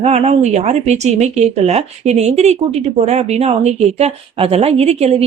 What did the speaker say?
ஆனா அவங்க யாரு பேச்சையுமே கேட்கல. என்னை எங்கடி கூட்டிட்டு போற அப்படின்னு அவங்க கேட்க, அதெல்லாம் இரு கிழவி.